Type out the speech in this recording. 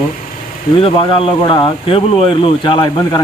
వివిధ భాగాల్లో కూడా కేబుల్ వైర్లు చాలా ఇబ్బందికరంగా.